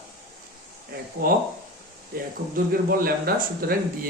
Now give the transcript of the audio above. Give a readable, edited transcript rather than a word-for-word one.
একক দৈর্ঘ্যের বল ল্যামডা, সুতরাং ডি।